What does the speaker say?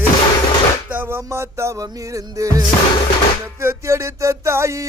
தவமா தவம் இருந்து பெத்தெடுத்த தாய்.